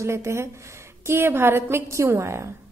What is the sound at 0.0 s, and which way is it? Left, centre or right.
A woman's voice, right.